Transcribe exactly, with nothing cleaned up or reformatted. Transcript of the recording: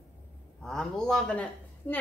I'm loving it.